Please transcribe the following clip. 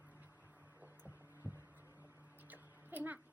Enak.